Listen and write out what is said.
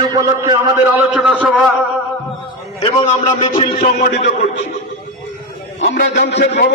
উপলক্ষে আমাদের আলোচনা সভা এবং আমরা মিছিল সংগঠিত করছি। আমরা জামশেদ ভবন।